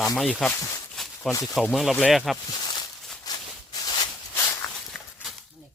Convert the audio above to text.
ตามมาอีกครับ ก่อนจะเข้าเมืองลับแลครับ